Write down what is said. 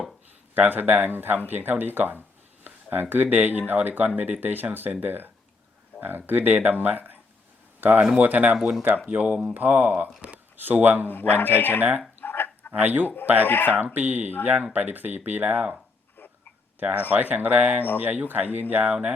การแสดงธรรมเพียงเท่านี้ก่อน Good day in Oregon Meditation Center Good day ดัมมะ ก็อนุโมทนาบุญกับโยมพ่อสวงวันชัยชนะ อายุ 83 ปี ย่าง 84 ปีแล้ว จะขอให้แข็งแรง มีอายุขัยยืนยาวนะ